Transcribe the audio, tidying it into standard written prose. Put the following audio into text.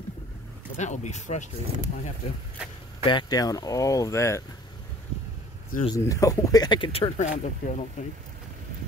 Well, that will be frustrating if I have to back down all of that. There's no way I can turn around up here, I don't think.